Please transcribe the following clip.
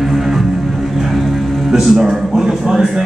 This is our obligatory.